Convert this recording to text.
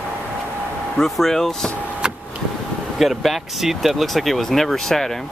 Roof rails. Got a back seat that looks like it was never sat in.